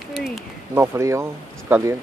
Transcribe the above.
No frío, es caliente.